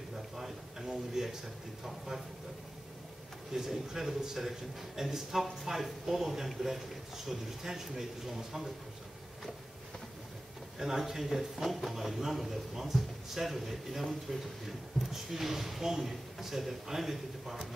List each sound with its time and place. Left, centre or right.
0.4 s a sound: centre
3.5 s a man's voice: centre
10.8 s speech: centre